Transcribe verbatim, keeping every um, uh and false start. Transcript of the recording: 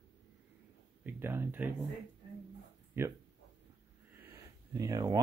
Big dining table. Yep. And you have a